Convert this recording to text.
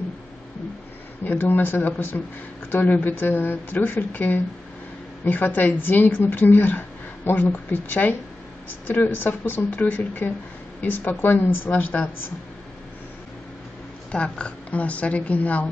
Я думаю, если, допустим, кто любит трюфельки, не хватает денег, например, можно купить чай со вкусом трюфельки и спокойно наслаждаться. Так, у нас оригинал.